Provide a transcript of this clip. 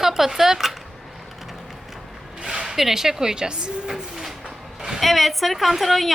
Kapatıp güneşe koyacağız. Evet, sarı kantaron.